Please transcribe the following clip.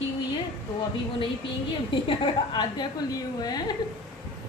हुई है तो अभी वो नहीं पियेंगी, अभी आद्या को लिए हुए हैं।